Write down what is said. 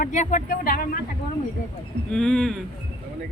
যে ফটকে উঠে আমার মাথা গরম হয়ে যায়। হুম।